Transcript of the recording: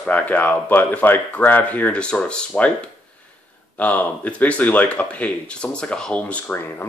Back out. But if I grab here and just sort of swipe, it's basically like a page. It's almost like a home screen. I'm